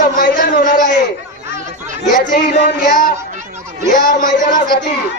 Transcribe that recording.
मैदान होणार आहे, याचीही नोंद घ्या. या मैदानासाठी.